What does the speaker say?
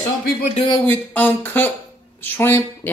Some people do it with uncooked shrimp.